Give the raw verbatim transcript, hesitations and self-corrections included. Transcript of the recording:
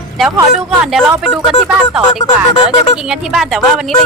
เดี๋ยวขอดูก่อนเดี๋ยวเราไปดูกันที่บ้านต่อดีกว่าเดี๋ยวเราจะไปกินกันที่บ้านแต่ว่าวันนี้เรา